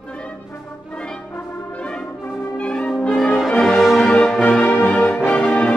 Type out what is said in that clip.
(no speech)